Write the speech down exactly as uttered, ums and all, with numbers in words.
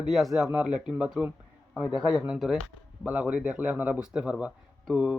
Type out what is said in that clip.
দিয়ে আছে আপনার ল্যাট্রিন বাথরুম। আমি দেখাই আপনার তোরে বালা করে দেখলে আপনারা বুঝতে পারবা। তো।